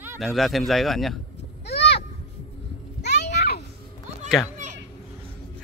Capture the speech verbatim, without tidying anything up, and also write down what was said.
Đang ra thêm dây các bạn nhé. Kìa.